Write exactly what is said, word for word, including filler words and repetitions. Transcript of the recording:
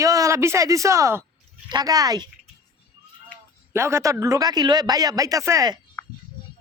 ইয়ো হালা বিছাই দিছ টাকাই লাউ খাতর লোকা কি লয়ে বাইয়া বাইতাছে।